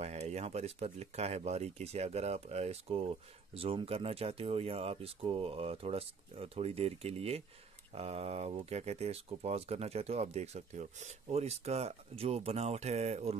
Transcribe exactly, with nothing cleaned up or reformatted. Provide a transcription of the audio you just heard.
है। यहाँ पर इस पर लिखा है बारीकी से, अगर आप इसको जूम करना चाहते हो या आप इसको थोड़ा थोड़ी देर के लिए आ, वो क्या कहते हैं इसको पॉज करना चाहते हो, आप देख सकते हो। और इसका जो बनावट है और।